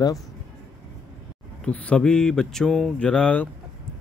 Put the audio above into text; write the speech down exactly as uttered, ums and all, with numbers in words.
तो सभी बच्चों जरा।